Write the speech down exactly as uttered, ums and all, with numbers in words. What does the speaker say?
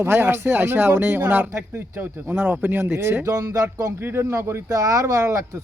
ভাই আসছে, আইসা উনি ওনার থাকতে ইচ্ছা হইতেছে। ওনার অপিনিয়ন দিচ্ছে। এই জঞ্জাট কংক্রিটের নগরীতে আর ভালো লাগতেছে।